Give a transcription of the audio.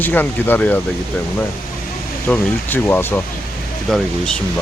시간 기다려야 되기 때문에 좀 일찍 와서 기다리고 있습니다.